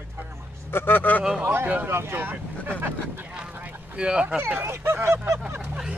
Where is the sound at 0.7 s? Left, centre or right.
Left.